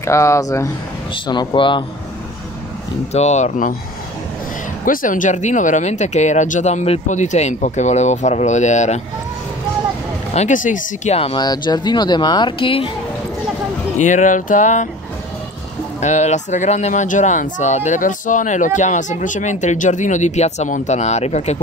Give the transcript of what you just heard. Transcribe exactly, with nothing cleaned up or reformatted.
Case ci sono qua intorno. Questo è un giardino veramente che era già da un bel po' di tempo che volevo farvelo vedere. Anche se si chiama Giardino De Marchi, in realtà eh, la stragrande maggioranza delle persone lo chiama semplicemente il giardino di Piazza Montanari, perché